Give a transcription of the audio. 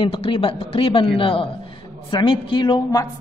تقريبا 900 كيلو مع.